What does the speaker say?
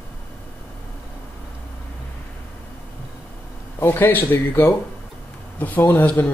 Okay, so there you go. The phone has been